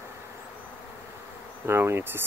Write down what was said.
Now we need to